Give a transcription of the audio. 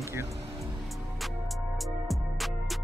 Thank you.